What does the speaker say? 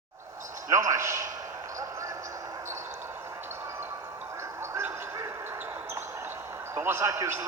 Lomaş. Thomas Akyazılı.